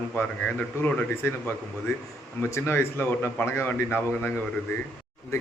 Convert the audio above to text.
பாருங்கள், இந்த டூலோட டிசைனை பார்க்கும்போது நம்ம சின்ன வயசில் ஓட்டின பனக வண்டி ஞாபகம் தாங்க வருது. இந்த.